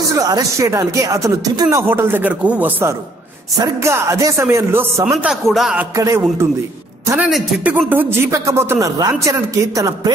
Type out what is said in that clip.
పోలీసులు అరెస్ట్ చేయడానికి అతను తింటున్న హోటల్ దగ్గరకు వస్తారు. సరిగ్గా అదే సమయంలో సమంత కూడా అక్కడే ఉంటుంది. తనని తిట్టుకుంటూ జీపెక్కబోతున్న రామ్ చరణ్ కి తన